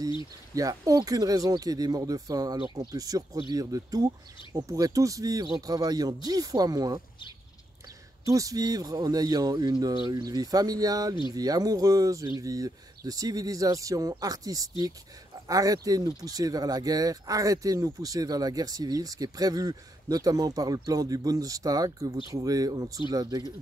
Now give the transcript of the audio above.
Il n'y a aucune raison qu'il y ait des morts de faim alors qu'on peut surproduire de tout. On pourrait tous vivre en travaillant 10 fois moins, tous vivre en ayant une vie familiale, une vie amoureuse, une vie de civilisation artistique. Arrêtez de nous pousser vers la guerre, arrêtez de nous pousser vers la guerre civile, ce qui est prévu notamment par le plan du Bundestag que vous trouverez en dessous de la